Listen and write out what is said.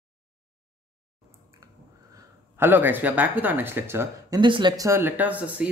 Hello guys, we are back with our next lecture. In this lecture, let us see